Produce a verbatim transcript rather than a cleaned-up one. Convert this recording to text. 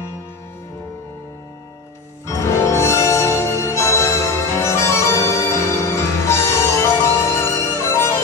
(no speech)